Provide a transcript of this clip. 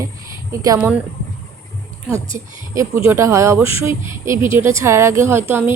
কেমন হচ্ছে এই পুজোটা হয়। অবশ্যই এই ভিডিওটা ছাড়ার আগে হয়তো আমি।